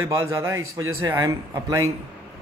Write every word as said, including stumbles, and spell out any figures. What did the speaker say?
बाल ज़्यादा है, इस वजह से I am applying.